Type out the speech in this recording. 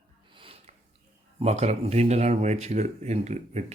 மகரம், நீண்ட நாள் முயற்சிகள் இன்று வெற்றி.